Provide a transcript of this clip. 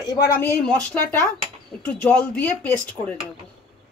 এবার আমি এই মশলাটা একটু জল দিয়ে পেস্ট করে নেব।